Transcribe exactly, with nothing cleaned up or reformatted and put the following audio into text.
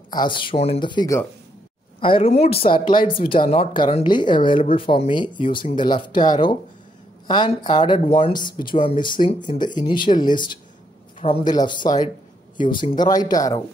as shown in the figure. I removed satellites which are not currently available for me using the left arrow and added ones which were missing in the initial list from the left side using the right arrow.